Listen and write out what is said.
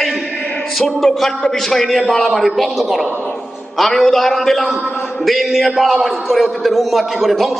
ছোট্ট খাট্ট বিষয় নিয়ে বাড়াবাড়ি বন্ধ করো। আমি উদাহরণ দিলাম, দিন নিয়ে বাড়াবাড়ি করে অতীতের উম্মাহ কি করে ধ্বংস।